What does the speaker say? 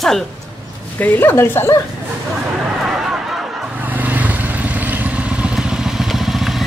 Sal. Kaya la, nalisa la.